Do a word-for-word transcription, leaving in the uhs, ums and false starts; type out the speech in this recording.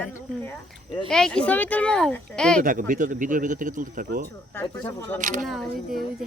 এই কি ছবি তুলমু? তুলতে থাকো, ভিতর ভিডিওর ভিতর থেকে তুলতে থাকো। না, ওই যে ওই যে।